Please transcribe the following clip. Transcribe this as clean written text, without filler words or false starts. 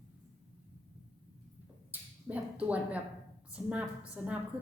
แบบตรวจแบบสนับสนับคือ